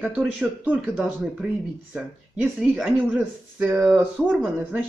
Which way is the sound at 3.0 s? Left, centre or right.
Right.